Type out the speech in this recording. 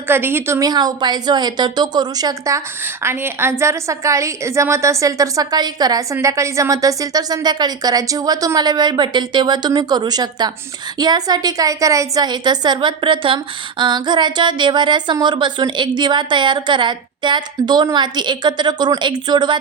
कधीही तुम्ही हा उपाय जो आहे तर तो करू शकता. आणि जर सकाळी जमत असेल तर सकाळी करा, संध्याकाळी जमत असेल तर संध्याकाळी करा. जेव्हा तुम्हाला वेळ भेटेल तेव्हा तुम्ही करू शकता. यासाठी काय करायचं आहे तर सर्वात प्रथम घराच्या देव्हाऱ्यासमोर बसून एक दिवा तयार करा. त्यात दोन वाती एकत्र करून एक जोडवा.